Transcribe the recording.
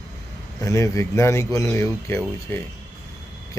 અને વૈજ્ઞાનિકોનું એવું કહેવું છે.